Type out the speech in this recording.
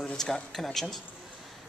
that it's got connections.